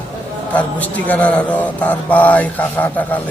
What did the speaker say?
তার গোষ্ঠী কারার আরো তার ভাই কাকা টাকা।